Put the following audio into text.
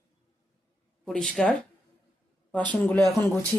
পরিষ্কার। বাসনগুলো এখন গুছিয়ে।